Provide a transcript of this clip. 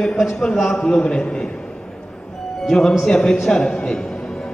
55 लाख लोग रहते हैं जो हमसे अपेक्षा रखते हैं।